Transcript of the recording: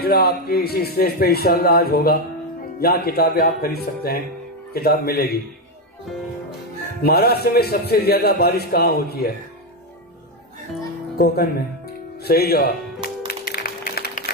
आपकी इसी स्टेज पे इंशाअल्लाह आज होगा, यहाँ किताबें आप खरीद सकते हैं, किताब मिलेगी। महाराष्ट्र में सबसे ज्यादा बारिश कहाँ होती है? कोकण में। सही जवाब।